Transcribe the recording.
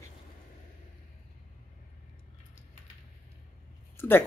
তো দেখো।